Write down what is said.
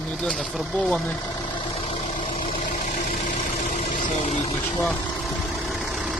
Ніде не фарбований. Все в рідних швах.